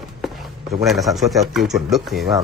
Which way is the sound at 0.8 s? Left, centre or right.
Centre.